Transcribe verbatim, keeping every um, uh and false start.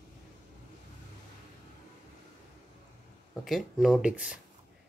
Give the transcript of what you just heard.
Okay, no disc.